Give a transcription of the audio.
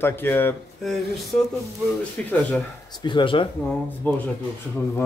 Takie... Wiesz co, to były spichlerze. Spichlerze? No, zboże było przechowywane.